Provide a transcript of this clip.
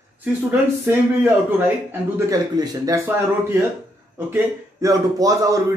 See students, same way you have to write and do the calculation. That's why I wrote here. Okay, you have to pause our video.